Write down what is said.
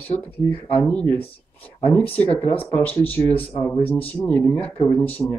Все-таки они есть. Они все как раз прошли через вознесение или мягкое вознесение.